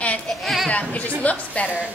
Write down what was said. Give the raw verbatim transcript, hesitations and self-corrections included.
And, and um, it just looks better.